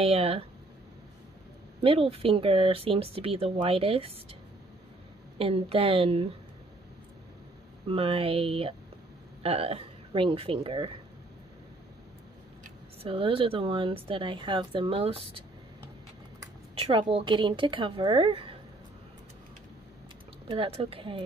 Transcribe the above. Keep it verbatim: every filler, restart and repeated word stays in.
Uh, middle finger seems to be the widest, and then my uh, ring finger. So those are the ones that I have the most trouble getting to cover, but that's okay.